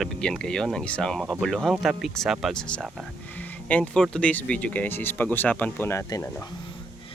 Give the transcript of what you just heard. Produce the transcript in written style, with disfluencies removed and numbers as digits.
Bigyan kayo ng isang makabuluhang topic sa pagsasaka. And for today's video guys is pag-usapan po natin ano.